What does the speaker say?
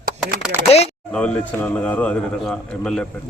నవీన్ నిత్యానంద్ గారు, అదేవిధంగా ఎమ్మెల్యే.